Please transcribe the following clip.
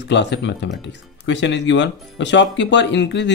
Class 8 Mathematics. Question is given. A shopkeeper increased